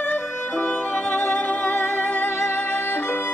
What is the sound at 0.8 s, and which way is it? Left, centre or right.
Music, centre.